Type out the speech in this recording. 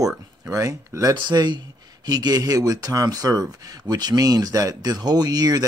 Right? Let's say he get hit with time served, which means that this whole year that